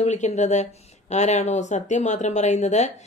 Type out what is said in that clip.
വിളിക്കേണ്ടത്? ആരാണോ സത്യം മാത്രം പറയുന്നത്.